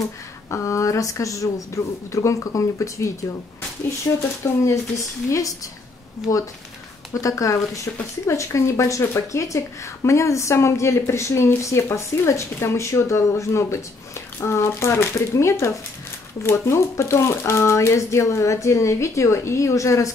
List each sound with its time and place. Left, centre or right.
0.5 s speech: left
4.2 s speech: left